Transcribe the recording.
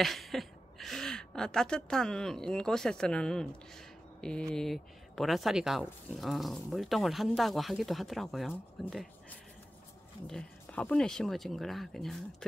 따뜻한 곳에서는 이 보라사리가 물동을 한다고 하기도 하더라고요. 근데 이제 화분에 심어진 거라 그냥.